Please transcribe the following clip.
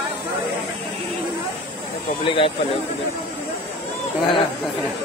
Public आहे पल्ले.